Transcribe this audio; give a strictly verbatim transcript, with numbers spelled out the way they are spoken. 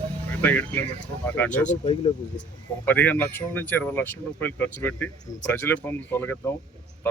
మిగతా ఏడు కిలోమీటర్లు నా కాన్స్టిట్యూన్సీ. ఒక పదిహేను లక్షల నుంచి ఇరవై లక్షల రూపాయలు ఖర్చు పెట్టి ప్రజల ఇబ్బందులు తొలగిద్దాం.